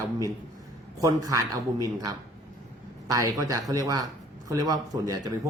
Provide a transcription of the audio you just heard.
อัลบูมิน คนขาดอัลบูมินครับ ไตก็จะเขาเรียกว่าส่วนใหญ่จะเป็นพวก